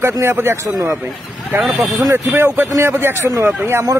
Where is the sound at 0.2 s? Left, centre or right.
Right.